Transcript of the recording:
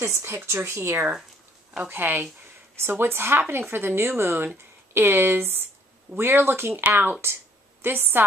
This picture here, okay, so what's happening for the new moon is we're looking out this side.